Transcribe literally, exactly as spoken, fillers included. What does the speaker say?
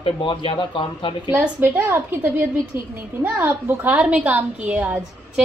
पे बहुत ज्यादा काम था, लेकिन प्लस बेटा आपकी तबीयत भी ठीक नहीं थी ना, आप बुखार में काम किए आज।